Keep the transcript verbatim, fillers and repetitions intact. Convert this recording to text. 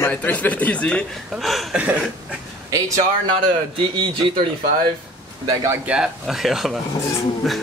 My three fifty Z. H R, not a D E G thirty-five that got gapped. Okay, hold on.